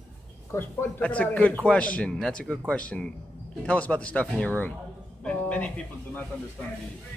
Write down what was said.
Because Bud took it out of That's a good his room. question. That's a good question. Tell us about the stuff in your room. Many people do not understand the.